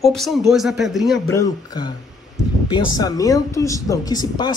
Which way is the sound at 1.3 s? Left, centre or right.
Centre.